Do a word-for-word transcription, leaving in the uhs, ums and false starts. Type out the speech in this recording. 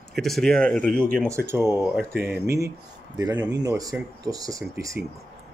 Este sería el review que hemos hecho a este Mini del año mil novecientos sesenta y cinco.